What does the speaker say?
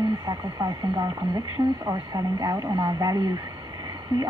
Sacrificing our convictions or selling out on our values. We